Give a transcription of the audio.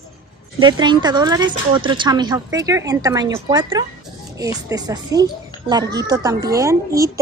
De $30, otro Tommy Hilfiger en tamaño 4. Este es así, larguito también y